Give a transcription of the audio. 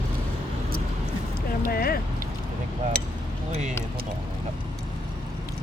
Ama. Kiba, ui, photo.